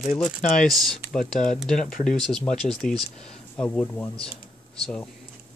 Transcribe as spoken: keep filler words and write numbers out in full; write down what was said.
They look nice, but uh, didn't produce as much as these uh, wood ones. So.